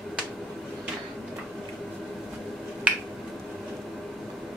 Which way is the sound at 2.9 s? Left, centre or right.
Right.